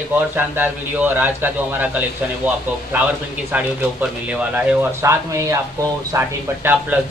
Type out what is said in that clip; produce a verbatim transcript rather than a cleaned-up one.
एक और शानदार वीडियो। और आज का जो हमारा कलेक्शन है वो आपको फ्लावर प्रिंट की साड़ियों के ऊपर मिलने वाला है और साथ में ही आपको साटिन पट्टा प्लस।